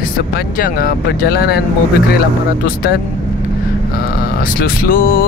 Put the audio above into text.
Sepanjang perjalanan mobil kren 800 tan, slow-slow.